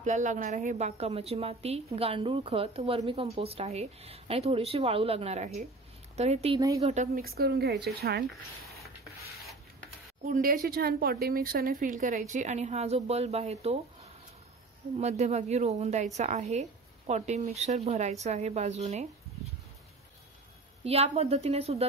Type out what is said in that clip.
आपल्याला लागणार आहे बागकामाची माती, गांडूळ खत, वर्मी कंपोस्ट आहे आणि थोडीशी वाळू लागणार आहे. तर हे तीनही घटक मिक्स करून घ्यायचे छान. कुंडी अशी छान पॉटी मिक्सरने फिल करायची आणि हा जो बल्ब आहे तो मध्यभागी रोवून द्यायचा आहे. पॉटी मिक्सर भरायचा आहे बाजूने. या पद्धतीने सुद्धा.